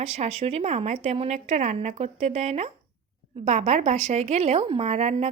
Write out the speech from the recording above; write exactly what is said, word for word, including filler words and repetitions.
শাশুড়ি মা আমায় তেমন একটা রান্না করতে দেয় না। বাবার বাসায় গেলেও মা রান্না।